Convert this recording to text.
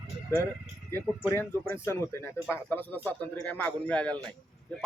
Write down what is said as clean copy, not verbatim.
तर ते कुठपर्यंत जोपर्यंत सण होते नाही तर भारताला सुद्धा स्वातंत्र्य काय मागून मिळालेलं नाही. ते.